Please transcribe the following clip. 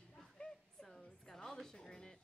So it's got all the sugar in it.